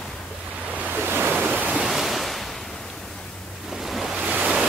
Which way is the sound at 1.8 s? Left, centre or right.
Centre.